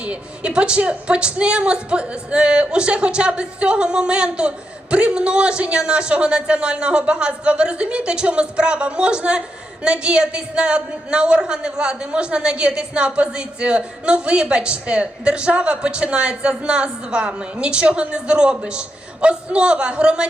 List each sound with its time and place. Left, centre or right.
0.0 s a man's voice: centre